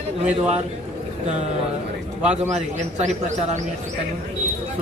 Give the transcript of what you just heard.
उमेदवार वाघमारे यांचाही प्रचार आम्ही या ठिकाणी.